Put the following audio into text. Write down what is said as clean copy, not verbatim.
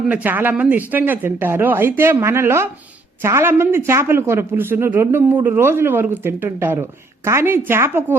చాలామంది ఇష్టంగా తింటారు. అయితే మనలో చాలామంది చేపల కూర పులుసును 2-3 రోజుల వరకు తింటుంటారు. కానీ చేప కూర